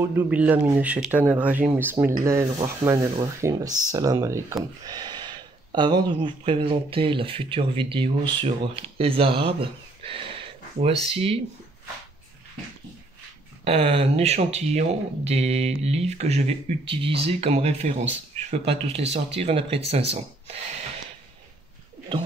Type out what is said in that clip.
Assalamu alaikum. Avant de vous présenter la future vidéo sur les Arabes, voici un échantillon des livres que je vais utiliser comme référence. Je ne peux pas tous les sortir, il y en a près de 500. Donc